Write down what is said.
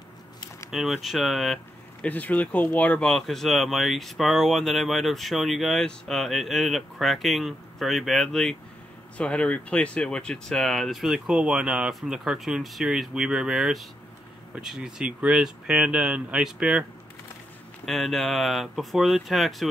In which it's this really cool water bottle, because my Spyro one that I might have shown you guys, it ended up cracking very badly, so I had to replace it, which it's this really cool one from the cartoon series We Bare Bears, which you can see Grizz, Panda, and Ice Bear. And before the tax, it